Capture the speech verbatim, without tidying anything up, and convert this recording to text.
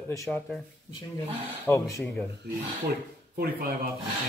They shot there? Machine gun. Oh, machine gun. The forty, forty-five off the